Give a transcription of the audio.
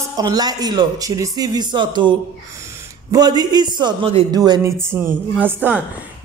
Online in-law, she receive insult o, but the insult no dey do anything, you understand?